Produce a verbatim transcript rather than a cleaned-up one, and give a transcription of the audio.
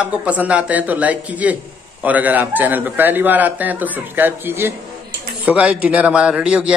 आपको पसंद आते हैं तो लाइक कीजिए और अगर आप चैनल पर पहली बार आते हैं तो सब्सक्राइब कीजिए। So guys, dinner हमारा रेडी हो गया।